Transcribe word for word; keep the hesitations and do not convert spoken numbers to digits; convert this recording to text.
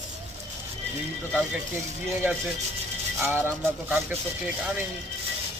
দিদি তো কালকে কেক দিয়ে গেছে, আর আমরা তো কালকে তো কেক আনিনি।